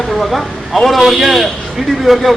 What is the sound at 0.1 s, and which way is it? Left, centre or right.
Speech, centre.